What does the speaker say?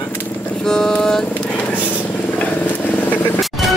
Good.